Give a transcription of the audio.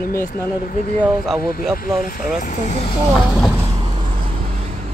To miss none of the videos I will be uploading for the rest of 2024.